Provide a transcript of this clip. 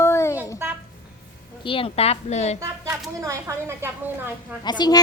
ย เกลี้ยงตับ เกลี้ยงตับเลย ตับจับมือหน่อยเขานี่นะจับมือหน่อยค่ะ อ่ะ shake hand.